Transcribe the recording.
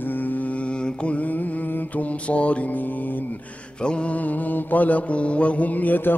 إن كنتم صارمين. فانطلقوا وهم.